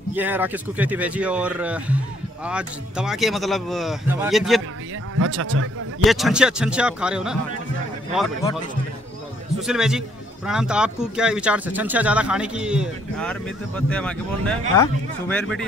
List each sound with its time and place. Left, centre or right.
0.1 s a man's voice: centre
5.1 s a man's voice: right
6.0 s a man's voice: centre
9.6 s a man's voice: centre